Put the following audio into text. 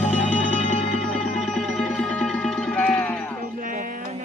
จบแล้ว